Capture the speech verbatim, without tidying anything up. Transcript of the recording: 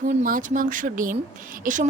মাছ, মাংস, ডিম এ সমস্ত।